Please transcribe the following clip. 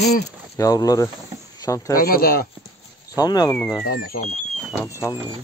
Yavruları çantaya Salma daha. Salmayalım mı daha? Salma salma. Tamam, salmayalım.